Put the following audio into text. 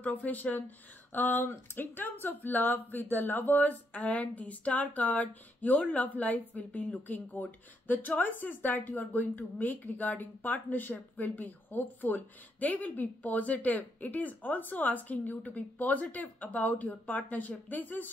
Profession. In terms of love, with the Lovers and the Star card, your love life will be looking good. The choices that you are going to make regarding partnership will be hopeful. They will be positive. It is also asking you to be positive about your partnership. This is